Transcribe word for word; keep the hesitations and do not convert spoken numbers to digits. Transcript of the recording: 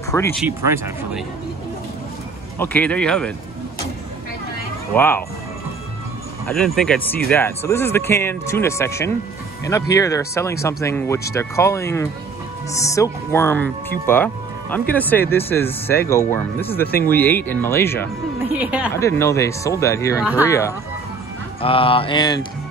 Pretty cheap price, actually. Okay, there you have it. Wow. I didn't think I'd see that. So this is the canned tuna section. And up here, they're selling something which they're calling silkworm pupa. I'm gonna say this is sago worm. This is the thing we ate in Malaysia. Yeah. I didn't know they sold that here in Wow. Korea. Uh, and